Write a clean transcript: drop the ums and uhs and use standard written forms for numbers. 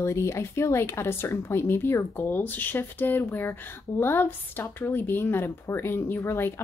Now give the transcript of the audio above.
I feel like at a certain point, maybe your goals shifted where love stopped really being that important. You were like,